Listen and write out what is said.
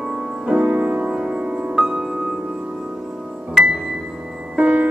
(no speech)